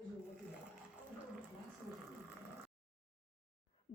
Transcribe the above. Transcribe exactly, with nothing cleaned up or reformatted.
ಓದ್ತಿದ್ದಾಳ.